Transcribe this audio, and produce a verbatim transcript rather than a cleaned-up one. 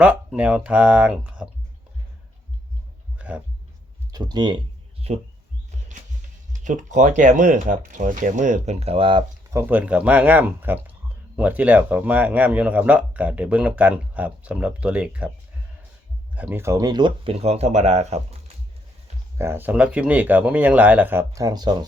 เนาะแนวทางครับ ครับ ชุดนี้ชุด ชุดขอแก่มือครับขอแก่มือเพิ่นก็ว่าของเพิ่นก็มางามครับ งวดที่แล้วก็มางามอยู่เนาะครับเนาะก็ได้เบิ่งนํกันครับสำหรับตัวเลขครับ ครับมีเขามีรุดเป็นของธรรมดาครับ ก็สำหรับคลิปนี้ก็บ่มีหยังหลายล่ะครับ ทางช่อง